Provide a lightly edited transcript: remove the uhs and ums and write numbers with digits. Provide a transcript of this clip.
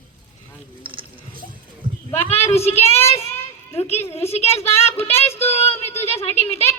बाळा ऋषिकेश, ऋषिकेश बाळा, कुठे आहेस तू? मी तुझ्यासाठी मिठाई.